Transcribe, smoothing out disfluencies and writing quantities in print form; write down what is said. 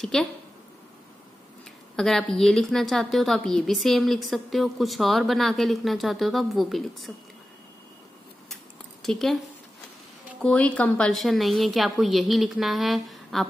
ठीक है, अगर आप ये लिखना चाहते हो तो आप ये भी सेम लिख सकते हो, कुछ और बना के लिखना चाहते हो तो आप वो भी लिख सकते हो। ठीक है, कोई कंपल्शन नहीं है कि आपको यही लिखना है, आप।